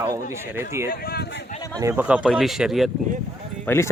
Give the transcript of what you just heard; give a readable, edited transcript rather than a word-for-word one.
गावामध्ये शर्यती आहेत आणि हे बघा, पहिली शर्यत, पहिली.